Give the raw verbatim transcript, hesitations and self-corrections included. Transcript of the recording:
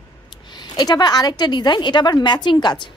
এটা আবার আরেকটা ডিজাইন, এটা আবার ম্যাচিং কাজ।